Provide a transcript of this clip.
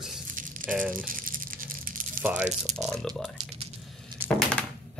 And 5s on the blank.